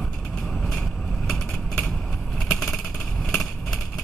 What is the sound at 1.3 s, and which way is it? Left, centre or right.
Vehicle, centre.